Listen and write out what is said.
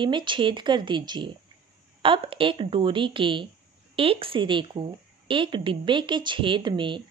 में छेद कर दीजिए। अब एक डोरी के एक सिरे को एक डिब्बे के छेद में।